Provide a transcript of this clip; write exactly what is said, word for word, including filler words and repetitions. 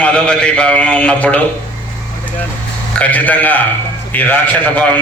అధోగతి పాలన ఉన్నప్పుడు ఖచ్చితంగా ఈ రాక్షస పాలన.